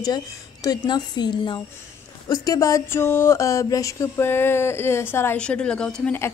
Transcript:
जाए तो इतना फील ना हो। उसके बाद जो ब्रश के ऊपर सारा आई शेडो लगा हुआ था, मैंने।